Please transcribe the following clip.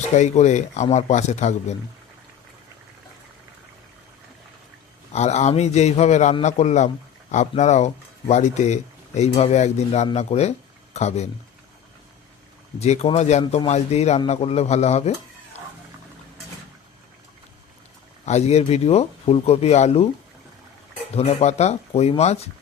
Subscribe করে আমার পাশে থাকবেন। আর আমি যেইভাবে রান্না করলাম, আপনারাও বাড়িতে এইভাবে একদিন রান্না করে খাবেন। যে কোনো জ্যান্ত মাছ দিয়েই রান্না করলে ভালো হবে। আজকের ভিডিও ফুলকপি, আলু, ধনেপাতা, কই মাছ।